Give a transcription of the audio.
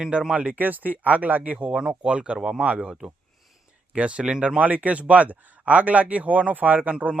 સિલિન્ડરમાં લીકેજથી આગ લાગી હોવાનો કોલ કરવામાં આવ્યો હતો. ગેસ સિલિન્ડરમાં લીકેજ બાદ આગ લાગી હોવાનો ફાયર કંટ્રોલમાં.